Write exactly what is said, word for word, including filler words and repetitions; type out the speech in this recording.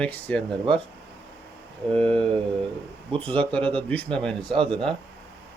İsteyenler var. Ee, bu tuzaklara da düşmemeniz adına.